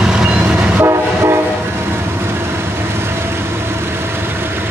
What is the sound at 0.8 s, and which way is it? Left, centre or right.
Train, right.